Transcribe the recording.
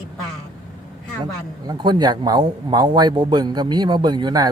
บาท 5 วัน ลางคนอยากเหมาเหมาไว้บ่เบิ่งก็มีมาเบิ่งอยู่หน้า